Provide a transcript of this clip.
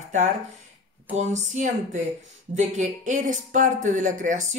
Estar consciente de que eres parte de la creación.